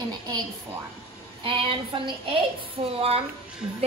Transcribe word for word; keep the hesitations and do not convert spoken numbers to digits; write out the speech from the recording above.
In egg form. And from the egg form,